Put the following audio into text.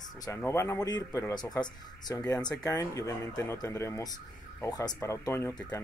O sea, no van a morir, pero las hojas se honguean, se caen y obviamente no tendremos hojas para otoño que